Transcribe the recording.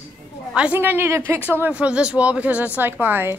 I think I need to pick something from this wall because it's like my